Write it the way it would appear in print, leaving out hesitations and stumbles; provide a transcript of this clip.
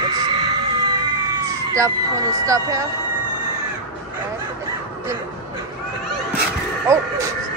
Stop, prøv at stop her. Ja, oh.